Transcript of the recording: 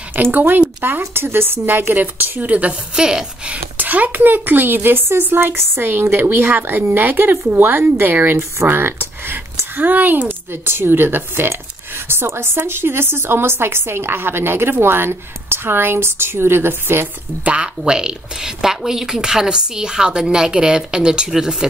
And going back to this negative 2 to the fifth, technically this is like saying that we have a negative 1 there in front times the 2 to the fifth. So essentially this is almost like saying I have a negative 1 times 2 to the fifth that way. That way you can kind of see how the negative and the 2 to the fifth.